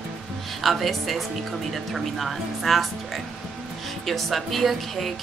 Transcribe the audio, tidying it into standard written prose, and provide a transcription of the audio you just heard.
A veces mi comida termina en desastre. Yo sabía que